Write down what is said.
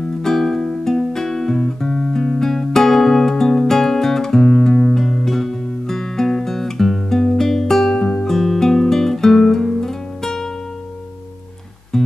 (no speech)